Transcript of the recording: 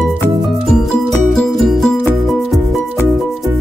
(no speech)